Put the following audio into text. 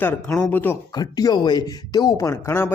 ઘણો બધો ઘટ્યો હોય તેવું પણ ઘણા.